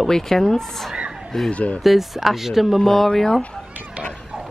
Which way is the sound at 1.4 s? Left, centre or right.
Left.